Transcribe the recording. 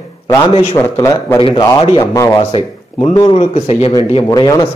ராமேஸ்வரத்துல வருகின்ற ஆடி அமாவாசை முன்னோர்களுக்கு செய்ய வேண்டிய முறையான